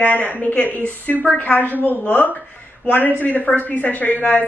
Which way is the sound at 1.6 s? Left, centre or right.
Right.